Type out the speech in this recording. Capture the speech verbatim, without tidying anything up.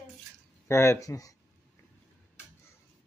Go ahead.